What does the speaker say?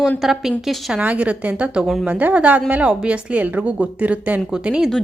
ಒಂಥರ ಪಿಂಕಿಶ್ ಚೆನ್ನಾಗಿರುತ್ತೆ ಅಂತ ತೊಗೊಂಡು ಬಂದೆ. ಅದಾದಮೇಲೆ ಆಬ್ವಿಯಸ್ಲಿ ಎಲ್ರಿಗೂ ಗೊತ್ತಿರುತ್ತೆ ಅನ್ಕೋತೀನಿ, ಇದು.